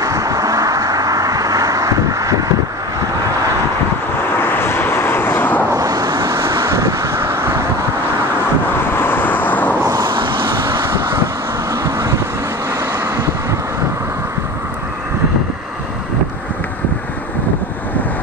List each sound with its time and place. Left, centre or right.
0.0 s vehicle: right
4.4 s vehicle: left
5.7 s vehicle: right
8.9 s vehicle: left
9.8 s vehicle: right
10.6 s vehicle: right
11.7 s vehicle: right
13.0 s vehicle: right